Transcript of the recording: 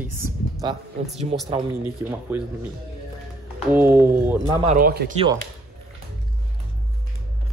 Tá? Antes de mostrar o Mini aqui, uma coisa do Mini. Na Amarok aqui, ó.